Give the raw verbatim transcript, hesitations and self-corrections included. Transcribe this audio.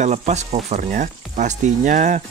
Lepas covernya, pastinya.